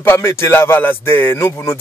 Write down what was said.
Pa mete Lavalas dèyè nou pou nou.